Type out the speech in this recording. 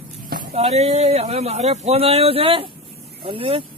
તારે હવે મારે ફોન આવ્યો છે. અને?